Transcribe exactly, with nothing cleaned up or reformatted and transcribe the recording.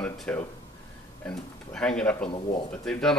To and hang it up on the wall. But they've done